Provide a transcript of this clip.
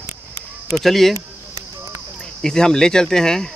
तो चलिए इसे हम ले चलते हैं।